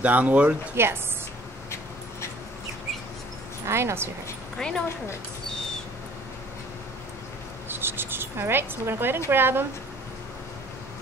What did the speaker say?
Downward? Yes. I know, sweetheart. I know it hurts. All right, so we're going to go ahead and grab them.